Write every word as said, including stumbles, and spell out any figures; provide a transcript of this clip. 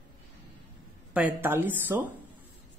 पैंतालीस सौ।